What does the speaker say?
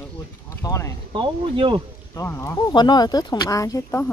To này. To vô. To hả? Ô, họ nói tới thùng à chứ to.